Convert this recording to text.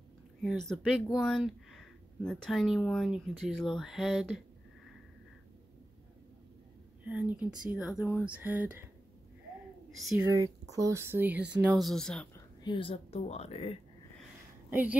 Here's the big one and the tiny one. You can see his little head. And you can see the other one's head. See very closely, his nose was up. He was up the water.